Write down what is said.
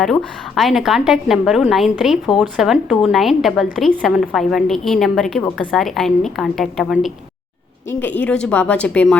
ఆయన contact number 9347293375 అండి. ఈ నెంబర్కి ఒక్కసారి ఆయన్ని కాంటాక్ట్ అవ్వండి. ఇంకా ఈరోజు బాబా చెప్పే మాట.